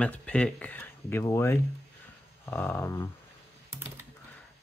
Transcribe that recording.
Pick giveaway.